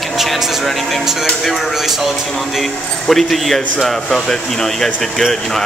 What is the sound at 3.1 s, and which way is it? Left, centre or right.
A man's voice, centre.